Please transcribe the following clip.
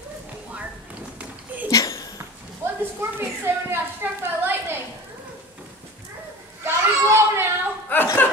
What did the scorpion say when he got struck by lightning? Gotta glow now.